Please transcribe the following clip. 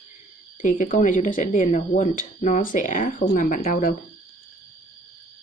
Thì cái câu này chúng ta sẽ điền là won't, nó sẽ không làm bạn đau đâu.